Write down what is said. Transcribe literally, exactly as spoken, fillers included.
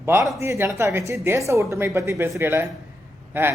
பாரதிய ஜனதா கட்சி தேச ஒற்றுமை பற்றி பேசுகிறீங்களே.